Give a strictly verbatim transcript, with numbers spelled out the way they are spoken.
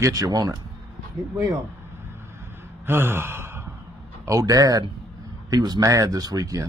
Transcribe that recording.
Get you, won't it? It will. Old Dad, he was mad this weekend.